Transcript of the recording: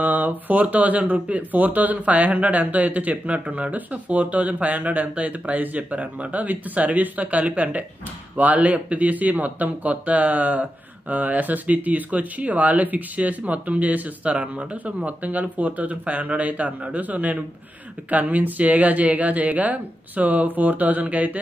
4000 rupee, 4500 ఎంతో అయితే చెప్పినట్టున్నాడు. So 4500 ఎంతో అయితే ప్రైస్ చెప్పారనమాట, విత్ సర్వీస్తో కలిపి. అంటే వాళ్ళే తీసి మొత్తం కొత్త ఎస్ఎస్డి తీసుకొచ్చి వాళ్ళే ఫిక్స్ చేసి మొత్తం చేసి ఇస్తారనమాట. సో మొత్తం కలిపి 4500 అయితే అన్నాడు. సో నేను కన్విన్స్ చేయగా చేయగా చేయగా సో 4000కి అయితే.